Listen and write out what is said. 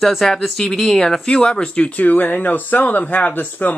Does have this DVD, and a few others do too, and I know some of them have this film.